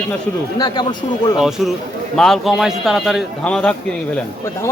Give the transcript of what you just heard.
না শুরু? না, কেমন শুরু করলাম। ও শুরু, মাল কমাইছে, তাড়াতাড়ি ধামাধাক কিনে ফেলেন। ওই।